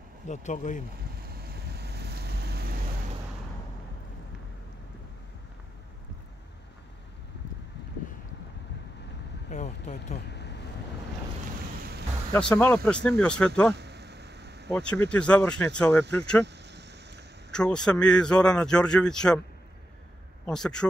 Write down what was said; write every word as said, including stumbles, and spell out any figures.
Da toga ima. Evo, to je to. Ja sam malo presnimio sve to. Ovo će biti završnica ove priče. Čuo sam i Zorana Đorđevića. On se čuo.